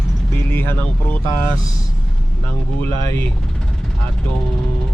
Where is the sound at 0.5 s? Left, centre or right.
Left.